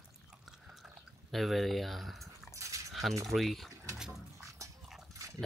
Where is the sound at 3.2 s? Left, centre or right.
Centre.